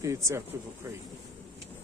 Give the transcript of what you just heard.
Церкви в Україні.